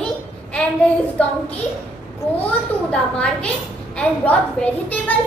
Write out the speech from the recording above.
And his donkey go to the market and brought vegetables.